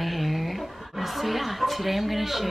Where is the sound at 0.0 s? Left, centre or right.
Centre.